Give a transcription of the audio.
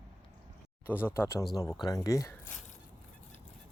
To zataczam znowu kręgi.